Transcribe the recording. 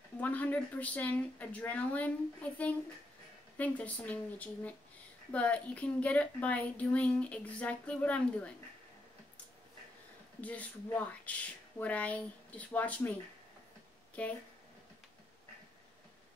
100% Adrenaline, I think. I think that's the name of the achievement. But you can get it by doing exactly what I'm doing. Just watch me. Okay?